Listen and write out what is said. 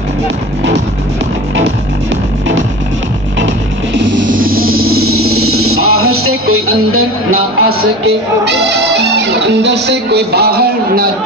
बाहर से कोई अंदर ना आ सके, अंदर से कोई बाहर ना।